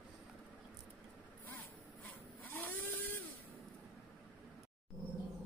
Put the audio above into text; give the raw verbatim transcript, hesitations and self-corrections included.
(no speech)